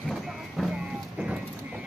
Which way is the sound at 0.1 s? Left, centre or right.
Centre.